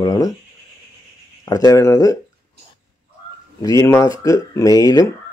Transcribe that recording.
ആണ്. അടുത്ത വരുന്നത് ഗ്രീൻ മാസ്ക് മെയിലും.